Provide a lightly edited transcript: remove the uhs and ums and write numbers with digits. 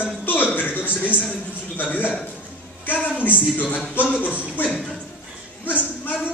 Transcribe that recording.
En todo el territorio se piensa en su totalidad. Cada municipio actuando por su cuenta. No es malo.